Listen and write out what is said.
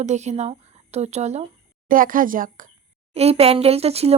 দেখে নাও। তো চলো দেখা যাক। এই প্যান্ডেলটা ছিল।